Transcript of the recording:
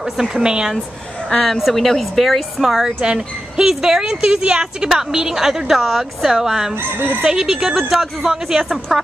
With some commands. So we know he's very smart and he's very enthusiastic about meeting other dogs. So we would say he'd be good with dogs as long as he has some proper